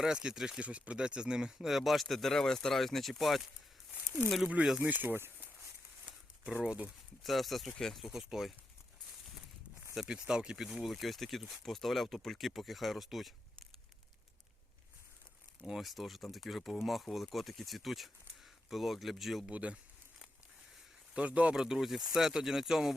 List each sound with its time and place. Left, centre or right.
0.0 s speech: centre
4.4 s speech: centre
7.3 s speech: centre
9.9 s speech: centre
15.6 s speech: centre
19.5 s speech: centre
21.1 s speech: centre